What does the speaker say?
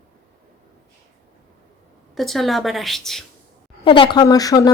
তো চলো আবার আসছি। দেখো আমার সোনা।